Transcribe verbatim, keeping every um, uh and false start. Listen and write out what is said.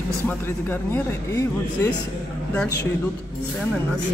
Посмотреть гарниры, и вот здесь дальше идут цены на